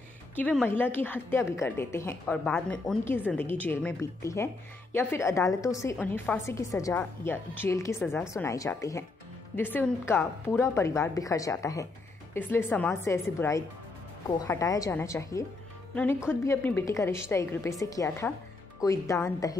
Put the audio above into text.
कि वे महिला की हत्या भी कर देते हैं और बाद में उनकी ज़िंदगी जेल में बीतती है या फिर अदालतों से उन्हें फांसी की सज़ा या जेल की सज़ा सुनाई जाती है, जिससे उनका पूरा परिवार बिखर जाता है। इसलिए समाज से ऐसी बुराई को हटाया जाना चाहिए। उन्होंने खुद भी अपनी बेटी का रिश्ता 1 रुपये से किया था। कोई दान दहेज।